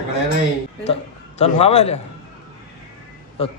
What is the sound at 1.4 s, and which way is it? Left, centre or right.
Speech, centre.